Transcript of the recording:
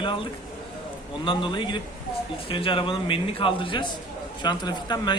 Aldık. Ondan dolayı gidip ilk önce arabanın menini kaldıracağız. Şu an trafikten ben.